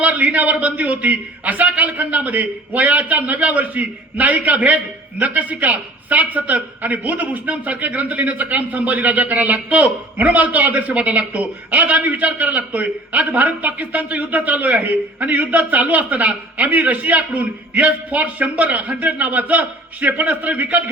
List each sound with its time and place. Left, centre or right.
0.0 s a man's voice: right